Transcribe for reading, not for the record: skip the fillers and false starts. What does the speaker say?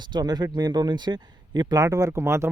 100 feet main road నుంచి ఈ plot వరకు మాత్రం.